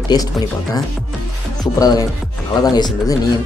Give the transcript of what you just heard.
Taste பண்ணி பார்த்தேன். சூப்பராக நல்லா தான் கைஸ் இருந்தது.